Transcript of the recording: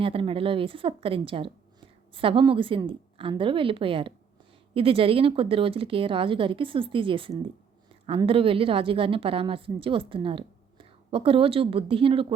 అతని మెడలో వేసి సత్కరించారు. సభ ముగిసింది. అందరూ వెళ్ళిపోయారు. ఇది జరిగిన కొద్ది రోజులకే రాజుగారికి సుస్థి చేసింది. అందరూ వెళ్ళి రాజుగారిని పరామర్శించి వస్తున్నారు. ఒకరోజు బుద్ధిహీనుడు.